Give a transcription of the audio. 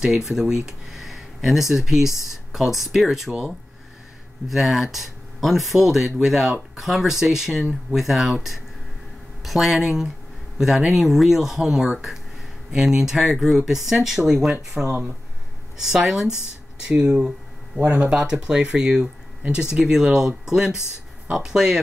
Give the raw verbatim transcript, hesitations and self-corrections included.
Stayed for the week. And this is a piece called Spiritual that unfolded without conversation, without planning, without any real homework. And the entire group essentially went from silence to what I'm about to play for you. And just to give you a little glimpse, I'll play a